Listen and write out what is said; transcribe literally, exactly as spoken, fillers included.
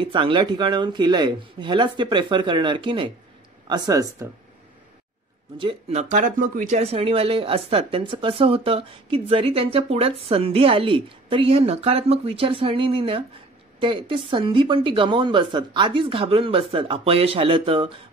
चांगल्या ठिकाणाहून केलंय, ह्यालाच ते प्रेफर करणार की नाही, असं असतं. म्हणजे नकारात्मक विचारसरणीवाले असतात त्यांचं कसं होतं की जरी त्यांच्या पुढ्यात संधी आली तरी ह्या नकारात्मक विचारसरणीने ना ते ते संधी पण ती गमावून बसतात, आधीच घाबरून बसतात, अपयश आलं तर.